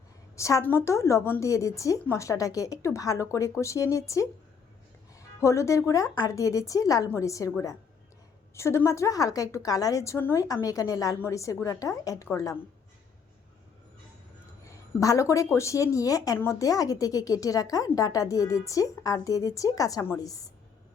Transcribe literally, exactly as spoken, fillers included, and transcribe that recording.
স্বাদ মতো লবণ দিয়ে দিচ্ছি। মশলাটাকে একটু ভালো করে কষিয়ে নিচ্ছি। হলুদের গুঁড়া আর দিয়ে দিচ্ছি লাল মরিচের গুঁড়া। শুধুমাত্র হালকা একটু কালারের জন্যই আমি এখানে লাল মরিচের গুঁড়াটা অ্যাড করলাম। ভালো করে কষিয়ে নিয়ে এর মধ্যে আগে থেকে কেটে রাখা ডাটা দিয়ে দিচ্ছি আর দিয়ে দিচ্ছি কাঁচামরিচ।